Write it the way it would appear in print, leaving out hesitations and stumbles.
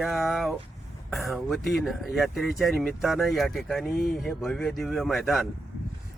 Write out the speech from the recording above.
या वतीनं यात्रेच्या निमित्तानं या ठिकाणी हे भव्य दिव्य मैदान.